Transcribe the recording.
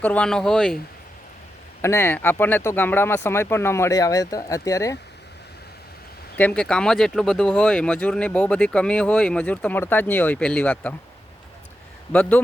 કરવાનો હોય અને આપણને તો ગામડામાં સમય પણ ન મળે આવે તો અત્યારે, કેમ કે કામ જ એટલું બધું હોય, મજૂરની બહુ બધી કમી હોય, મજૂર તો મળતા જ નહીં હોય. પહેલી વાત તો બધું.